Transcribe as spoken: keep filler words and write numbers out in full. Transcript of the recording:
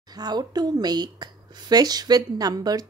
How to make fish with number.